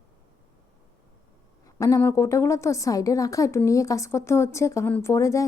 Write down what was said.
মানে আমার কৌটাগুলো তো সাইডে রাখা, একটু নিয়ে কাজ করতে হচ্ছে, কারণ পড়ে যায়।